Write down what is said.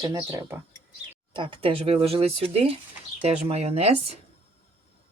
Не треба. Так, теж виложили сюди, теж майонез.